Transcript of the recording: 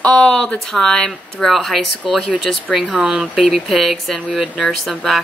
All the time throughout high school, he would just bring home baby pigs and we would nurse them back.